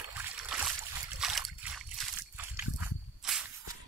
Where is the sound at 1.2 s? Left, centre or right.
Centre.